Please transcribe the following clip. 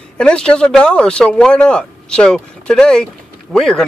And it's just $1, so why not? So today we are going